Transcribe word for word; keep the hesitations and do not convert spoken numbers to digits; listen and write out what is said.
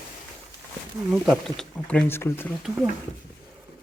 Ну так, тут українська література.